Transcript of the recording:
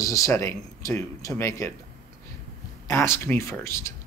Is a setting to make it ask me first.